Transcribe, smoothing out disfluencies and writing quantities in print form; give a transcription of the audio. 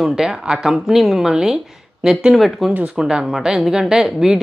ఉంటే ఆ కంపెనీ మిమ్మల్ని నెత్తిన పెట్టుకుని చూసుకుంటా అనమాట. ఎందుకంటే వీటి